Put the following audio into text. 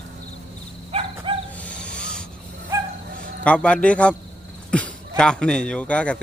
ครับสวัสดีครับ เช้านี้อยู่กับเก